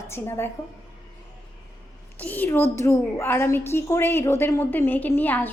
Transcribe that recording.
পাচ্ছি না। দেখো কি রোদ্রু, আর আমি কি করে এই রোদের মধ্যে মেয়েকে নিয়ে আসবো।